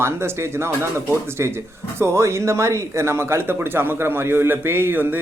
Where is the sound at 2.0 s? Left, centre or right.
Right.